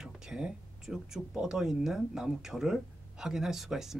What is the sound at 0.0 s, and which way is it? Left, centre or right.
Speech, centre.